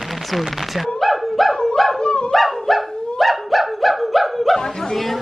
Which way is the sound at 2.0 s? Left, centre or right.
Left.